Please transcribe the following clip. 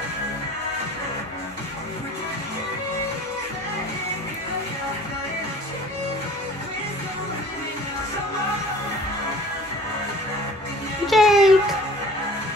Jake!